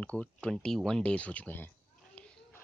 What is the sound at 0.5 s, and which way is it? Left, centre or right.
Speech, centre.